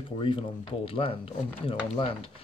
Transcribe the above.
or even on board land, on land.